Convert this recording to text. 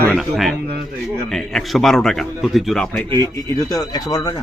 হবে না। হ্যাঁ হ্যাঁ, 112 টাকা প্রতি জোড়া। আপনার এটা তো 112 টাকা।